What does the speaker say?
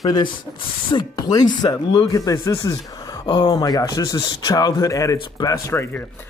For this sick playset. Look at this. This is, oh my gosh, this is childhood at its best right here.